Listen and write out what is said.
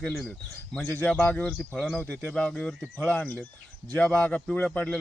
केलेले आहेत. म्हणजे ज्या बागेवरती फळं नव्हते त्या बागेवरती फळं आणलेत, ज्या बागा पिवळ्या पडलेल्या.